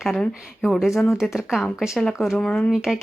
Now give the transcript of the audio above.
कारण एवढे जण होते तर काम कशाला करू, म्हणून मी काय.